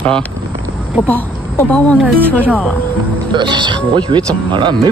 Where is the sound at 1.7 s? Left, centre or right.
Centre.